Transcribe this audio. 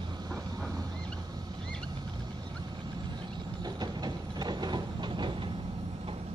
(no speech)